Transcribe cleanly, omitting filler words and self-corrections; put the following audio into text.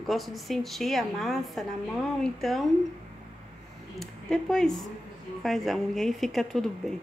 Gosto de sentir a massa na mão, então depois faz a unha e fica tudo bem.